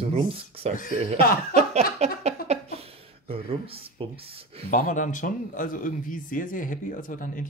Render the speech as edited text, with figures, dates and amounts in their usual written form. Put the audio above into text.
Rums gesagt, ey. Rums, Bums. Waren wir dann schon also irgendwie sehr, sehr happy, als wir dann endlich